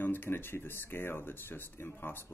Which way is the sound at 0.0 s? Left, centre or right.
Left.